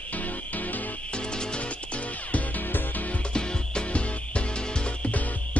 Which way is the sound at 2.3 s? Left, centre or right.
Left.